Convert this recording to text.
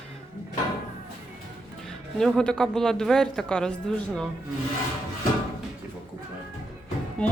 У нього така була дверь, така роздвижна. Типа кухня.